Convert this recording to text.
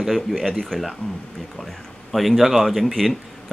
而家要 edit 佢啦。嗯，邊一個咧？我影咗一個影片。